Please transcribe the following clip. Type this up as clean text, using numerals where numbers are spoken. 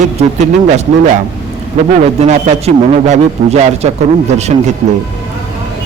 एक ज्योतिर्लिंग असलेल्या प्रभू वैद्यनाथाची मनोभावे पूजा अर्चा करून दर्शन घेतले.